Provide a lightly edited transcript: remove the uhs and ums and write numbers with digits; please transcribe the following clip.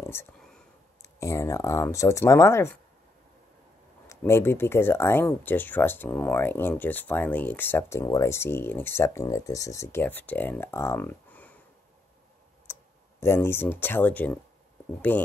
And so it's my mother. Maybe because I'm just trusting more and just finally accepting what I see and accepting that this is a gift. And then these intelligent beings.